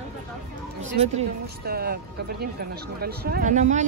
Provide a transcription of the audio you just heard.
Смотри. Здесь потому что Кабардинка наша небольшая. Она маленькая.